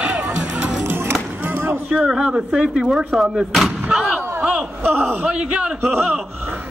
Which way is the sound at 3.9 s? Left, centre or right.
Centre.